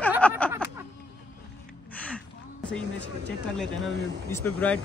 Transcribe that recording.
सही मैं चेक कर लेते हैं ना, इस पे ब्राइट।